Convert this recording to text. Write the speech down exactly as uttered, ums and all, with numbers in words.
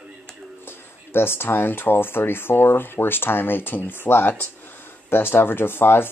Best time twelve thirty-four, worst time eighteen flat. Best average of five.